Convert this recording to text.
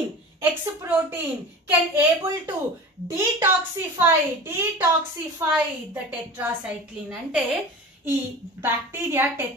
X protein can able to detoxify the tetracycline. అంటే ఈ bacteria.